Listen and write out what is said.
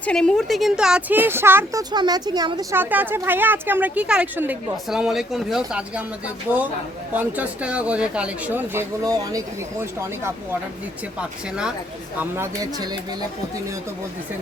এই মুহূর্তে কিন্তু আছি সার্থ ছোঁয়া ম্যাচিং এ, আমাদের সাথে আছে ভাইয়া। আজকে আমরা কি কালেকশন দেখবো? আসসালামু আলাইকুম ভিউয়ার্স, আজকে আমরা দেখব 50 টাকা গজের কালেকশন, যেগুলো অনেক রিকোয়েস্ট, অনেক আপু অর্ডার দিচ্ছে, পাচ্ছে না। আমাদের ছেলে পেলে প্রতিনিয়ত বলতেছেন।